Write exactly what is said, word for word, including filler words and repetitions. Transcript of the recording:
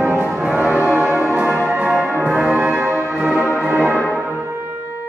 (no speech)